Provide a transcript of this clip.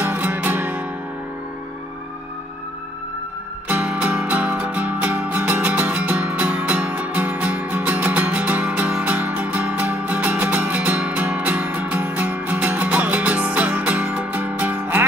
On my brain. Alyssa.